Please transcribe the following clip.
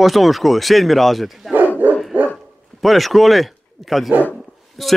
Osnovnu školu, 7. razred. Da. Pored škole, kad se